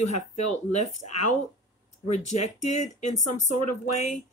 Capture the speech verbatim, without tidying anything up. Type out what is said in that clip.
You have felt left out, rejected in some sort of way.